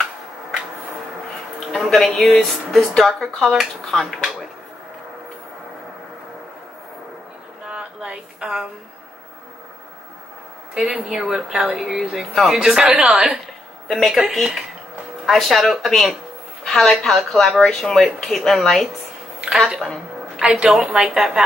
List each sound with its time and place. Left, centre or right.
1.7 s a woman's voice: centre
7.6 s a sound: centre
10.8 s a woman's voice: centre
13.8 s a woman's voice: centre
19.7 s a sound: centre
20.7 s a woman's voice: centre